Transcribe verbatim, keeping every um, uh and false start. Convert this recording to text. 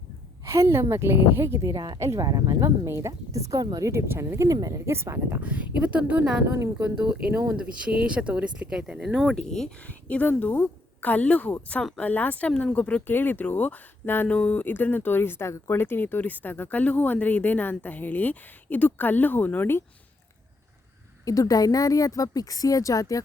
Hello ಮಕ್ಕಳೇ, ಹೇಗಿದ್ದೀರಾ? ಎಲ್ಲರೂ ಆರಾಮಲ್ವಾ? ಮೇಧ ಡಿಸ್ಕವರ್ ಮೋರ್ ಯೂಟ್ಯೂಬ್ ಚಾನಲ್ಗೆ ನಿಮ್ಮೆಲ್ಲರಿಗೆ ಸ್ವಾಗತ. ಇವತ್ತೊಂದು ನಾನು ನಿಮಗೊಂದು ಏನೋ ಒಂದು ವಿಶೇಷ ತೋರಿಸ್ಲಿಕ್ಕೆ ಇದ್ದೇನೆ ನೋಡಿ. ಇದೊಂದು ಕಲ್ಲು ಹೂ. Some last time ನನಗೊಬ್ಬರು ಕೇಳಿದರು, ನಾನು ಇದನ್ನು ತೋರಿಸಿದಾಗ, ಕೊಳೆತಿನಿ ತೋರಿಸಿದಾಗ, ಕಲ್ಲು ಹೂ ಅಂದರೆ ಇದೇನಾ ಅಂತ ಹೇಳಿ. ಇದು ಕಲ್ಲು ಹೂ ನೋಡಿ. ಇದು ಡೈನಾರಿ ಅಥವಾ ಪಿಕ್ಸಿಯ ಜಾತಿಯ.